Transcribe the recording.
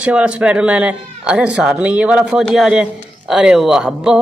वाला स्पाइडरमैन है। अरे साथ में ये वाला फौजी आ जाए। अरे वाह, बहुत।